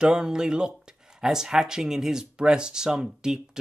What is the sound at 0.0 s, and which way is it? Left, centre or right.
Speech, centre.